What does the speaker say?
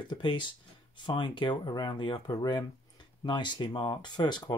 The piece, fine gilt around the upper rim, nicely marked, first quality.